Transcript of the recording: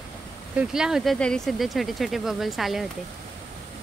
तुटला होता तरी सुद्धा छोटे छोटे बबल्स आले होते.